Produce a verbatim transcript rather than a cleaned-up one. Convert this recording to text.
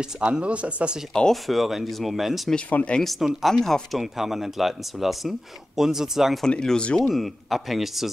Nichts anderes, als dass ich aufhöre in diesem Moment, mich von Ängsten und Anhaftungen permanent leiten zu lassen und sozusagen von Illusionen abhängig zu